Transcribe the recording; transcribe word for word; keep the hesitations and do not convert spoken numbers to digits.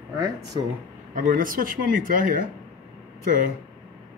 All right, so I'm going to switch my meter here to